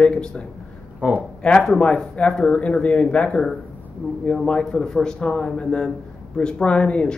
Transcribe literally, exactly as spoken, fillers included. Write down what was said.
Jacobs thing. Oh. After my after interviewing Becker, you know, Mike for the first time, and then Bruce Briney and.